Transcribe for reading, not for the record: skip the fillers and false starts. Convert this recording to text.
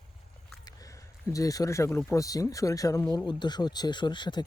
যে সরিষাগুলো প্রসেসিং, সরিষার মূল উদ্দেশ্য হচ্ছে সরিষা থেকে।